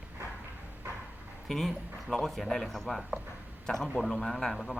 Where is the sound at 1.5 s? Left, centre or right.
Centre.